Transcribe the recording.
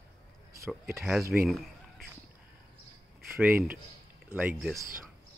So it has been trained like this.